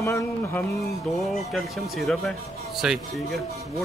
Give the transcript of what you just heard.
हम दो calcium syrup है। सही। ठीक है, वो।